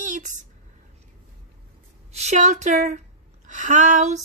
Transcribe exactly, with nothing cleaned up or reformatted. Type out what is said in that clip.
Needs shelter, house.